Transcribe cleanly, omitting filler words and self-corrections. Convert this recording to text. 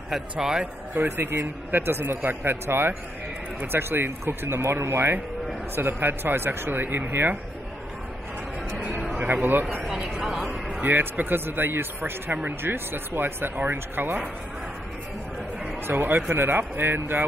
Pad Thai. Probably thinking that doesn't look like Pad Thai, but it's actually cooked in the modern way. So the Pad Thai is actually in here. You have a look. Funny colour. Yeah, it's because they use fresh tamarind juice. That's why it's that orange colour. So we'll open it up and